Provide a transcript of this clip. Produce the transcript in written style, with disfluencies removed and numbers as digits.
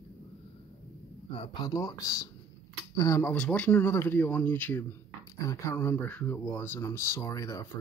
Padlocks. I was watching another video on YouTube and I can't remember who it was, and I'm sorry that I